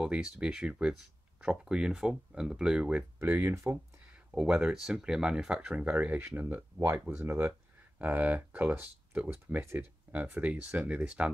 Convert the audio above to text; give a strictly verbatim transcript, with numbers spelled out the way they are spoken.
These to be issued with tropical uniform and the blue with blue uniform, or whether it's simply a manufacturing variation and that white was another uh, colour that was permitted uh, for these. Certainly they stand.